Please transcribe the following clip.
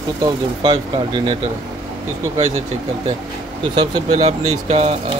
2005 का अल्टरनेटर है, इसको कैसे चेक करते हैं। तो सबसे पहले आपने इसका